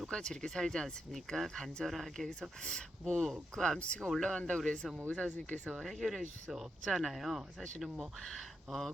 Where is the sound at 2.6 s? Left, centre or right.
Centre.